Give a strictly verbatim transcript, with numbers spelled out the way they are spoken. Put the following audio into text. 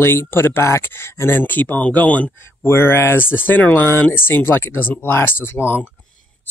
Put it back, and then keep on going. Whereas the thinner line, it seems like it doesn't last as long.